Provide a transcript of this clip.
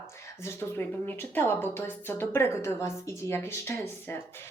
Zresztą złej bym nie czytała, bo to jest co dobrego do Was idzie, jakie szczęście.